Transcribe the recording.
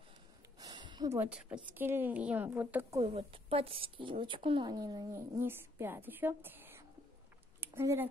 Вот, подстелили им вот такую вот подстилочку, но они на ней не спят еще. Наверное,